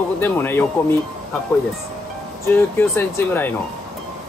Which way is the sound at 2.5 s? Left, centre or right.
Centre.